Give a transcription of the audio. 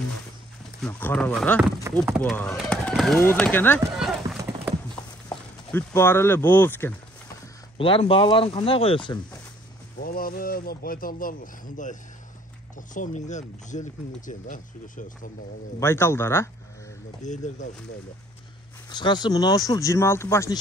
Мына каралар, а? Оппа. Бооз экен, а? Бүт баары эле бооз экен. Булардын бааларын кандай коесуң? Баалары мына байталдар мындай 90 миңден 150 миңге чейин да, сүйлөшөбүз, тандап алабыз. Байталдар, а? Мына бээлер да ушундай эле. Кыскасы, мына ушул 26 баштын.